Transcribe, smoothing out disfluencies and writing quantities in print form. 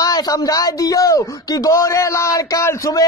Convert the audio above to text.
समझाए दियो कि गोरे लाल कल सुबह।